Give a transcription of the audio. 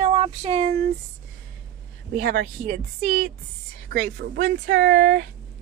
Options. We have our heated seats, great for winter.